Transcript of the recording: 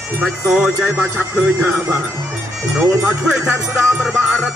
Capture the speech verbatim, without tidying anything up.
ដាច់កចៃបាទឆាប់ឃើញណាបាទចូលមកឆ្វេងថែមស្ដាំរបស់អារិទ្ធ។